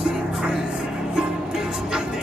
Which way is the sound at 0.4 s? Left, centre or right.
Centre.